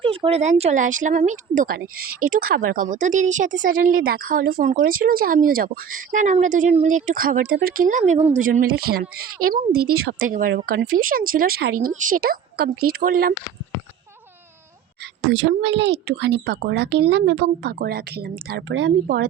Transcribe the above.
করে দেন চলে আসলাম আমি দোকানে, একটু খাবার খাবো। তো দিদির সাথে সাডেনলি দেখা হলো, ফোন করেছিল যে আমিও যাবো। দেন আমরা দুজন মিলে একটু খাবার দাবার কিনলাম এবং দুজন মিলে খেলাম। এবং দিদির সবথেকে বড় কনফিউশন ছিল শাড়ি নিয়ে, সেটা কমপ্লিট করলাম। দুজন মিলে একটুখানি পাকোড়া কিনলাম এবং পাকোড়া খেলাম। তারপরে আমি পড়া।